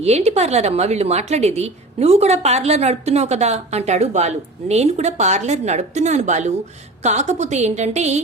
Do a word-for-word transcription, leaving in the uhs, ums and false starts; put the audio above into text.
ఏంటి పార్లర్ అమ్మా వీళ్ళు మాట్లాడేది? నువ్వు కూడా పార్లర్ నడుపుతున్నావు కదా అంటాడు బాలు. నేను కూడా పార్లర్ నడుపుతున్నాను బాలు, కాకపోతే ఏంటంటే.